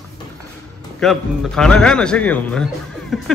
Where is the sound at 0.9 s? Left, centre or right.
Centre.